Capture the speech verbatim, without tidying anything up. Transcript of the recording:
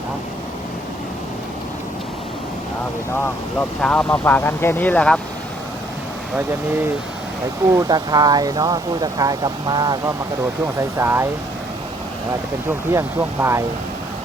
นะ เอาพี่น้องรอบเช้ามาฝากกันแค่นี้แหละครับ ก็จะมีไอ้กู้ตะข่ายเนาะกู้ตะข่ายกลับมาก็มากระโดดช่วงสายๆ อาจจะเป็นช่วงเที่ยงช่วงบ่าย